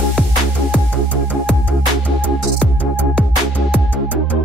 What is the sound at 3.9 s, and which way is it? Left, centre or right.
Music, left.